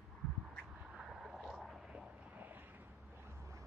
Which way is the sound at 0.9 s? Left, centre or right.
Centre.